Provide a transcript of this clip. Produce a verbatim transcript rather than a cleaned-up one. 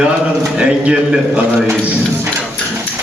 Yarın engelli adayız.